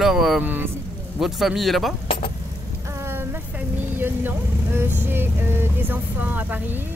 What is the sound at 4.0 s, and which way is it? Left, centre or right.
Vehicle, right.